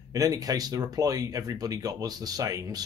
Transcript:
In any case, the reply everybody got was the same.